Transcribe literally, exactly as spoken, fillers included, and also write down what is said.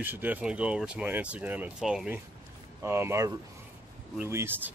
You should definitely go over to my Instagram and follow me. Um, I re- released